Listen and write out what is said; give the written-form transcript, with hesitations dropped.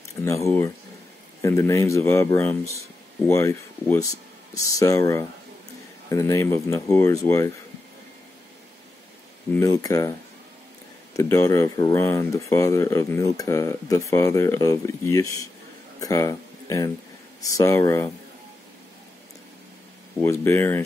Nahor. And the names of Abram's wife was Sarah, and the name of Nahor's wife Milcah, the daughter of Haran, the father of Milcah, the father of Yishkah. And Sarah was barren.